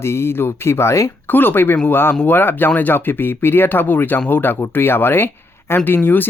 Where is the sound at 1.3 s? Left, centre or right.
Left.